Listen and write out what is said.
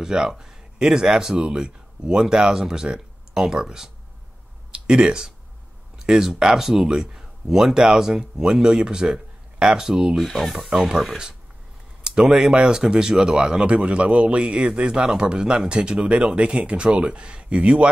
Out. It is absolutely 1,000% on purpose. It is. It is absolutely 1,000, 1 million% absolutely on purpose. Don't let anybody else convince you otherwise. I know people are just like, well, Lee, it's not on purpose. It's not intentional. They can't control it. If you watch